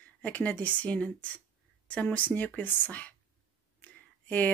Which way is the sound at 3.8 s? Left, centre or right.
Left.